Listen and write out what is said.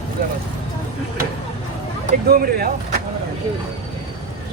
एक 2 मिनट भैया।